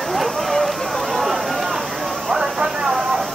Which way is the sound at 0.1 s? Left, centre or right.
Centre.